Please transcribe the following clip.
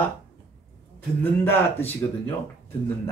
듣는다 뜻이거든요. 듣는다.